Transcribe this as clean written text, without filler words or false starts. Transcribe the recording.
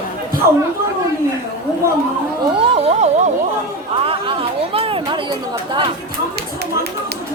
다 5만 원이에요. 5만 원. 오. 5만 원을 말이었는가 보다. 담배처럼 만들어서.